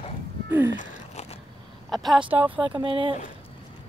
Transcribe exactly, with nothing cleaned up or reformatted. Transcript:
I passed out for like a minute.